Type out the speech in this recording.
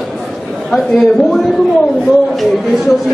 はい、防衛部門の、決勝進